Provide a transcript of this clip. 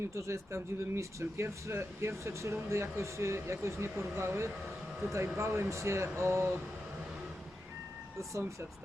To, że jest prawdziwym mistrzem. Pierwsze trzy rundy jakoś nie porwały. Tutaj bałem się o sąsiad.